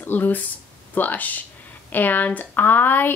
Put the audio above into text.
Loose Blush. And I